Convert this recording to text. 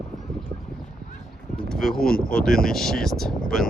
Двигун 1,6.